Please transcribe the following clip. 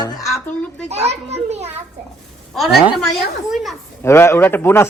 আতর লোক দেখবে, আতর লোক। ওর একটা মাইয়া। ওরা একটা বোনাস।